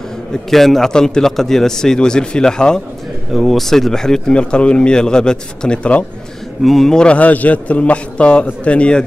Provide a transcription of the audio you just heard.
كان أعطى الانطلاقة ديالها السيد وزير الفلاحة والصيد البحري والتنمية القرويه والمياه الغابات في قنيطره. موراها جات المحطة الثانية.